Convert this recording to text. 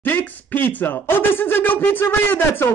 Dick's Pizza. Oh, this is a new pizzeria that's